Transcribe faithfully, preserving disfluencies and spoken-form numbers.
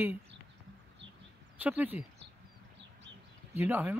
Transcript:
It's a pity. You know him.